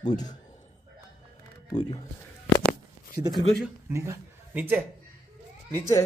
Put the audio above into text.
बुझो बुझो सीधा खरगोश निकाल नीचे नीचे।